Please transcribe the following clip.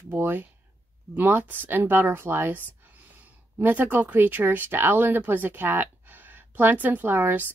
Boy, Moths and Butterflies, Mythical Creatures, The Owl and the Pussycat, Plants and Flowers,